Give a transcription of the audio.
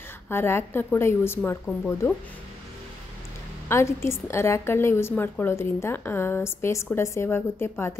ಆ ರ್ಯಾಕ್ನ ಕೂಡ ಯೂಸ್ ಮಾಡ್ಕೊಬೋದು. ಆ ರೀತಿ ರ್ಯಾಕ್ಗಳನ್ನ ಯೂಸ್ ಮಾಡ್ಕೊಳ್ಳೋದ್ರಿಂದ ಸ್ಪೇಸ್ ಕೂಡ ಸೇವ್ ಆಗುತ್ತೆ, ಪಾತ್ರೆ.